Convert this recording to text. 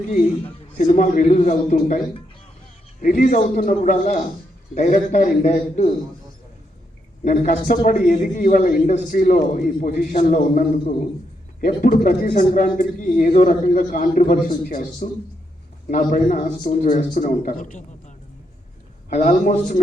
సినిమాలు రిలీజ్ అవుతుంటాయి. Release అవుతున్నప్పుడల్లా direct or indirect నేను కష్టపడి ఎదిగి ఇవాళ ఇండస్ట్రీలో ఈ పొజిషన్లో ఉన్నందుకు ఎప్పుడు ప్రతి సంక్రాంతికి ఏదో రకంగా కాంట్రవర్షియల్ చేస్తూ నా పైన స్టోన్స్ వేస్తూనే ఉంటారు. అది ఆల్మోస్ట్.